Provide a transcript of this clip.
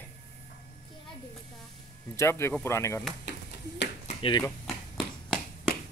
जब देखो पुराने घर ना, ये देखो।